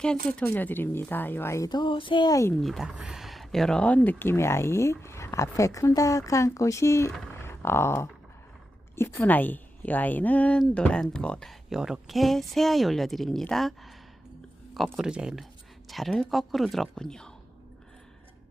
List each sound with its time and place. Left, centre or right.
0.0 s speech: centre
0.4 s a woman's voice: left
1.6 s a sound: left
2.6 s speech: centre
2.8 s speech: centre; by 7.1 s left
7.4 s a sound: left
9.0 s a woman's voice: left; by 11.5 s centre
11.7 s speech: centre
14.9 s speech: centre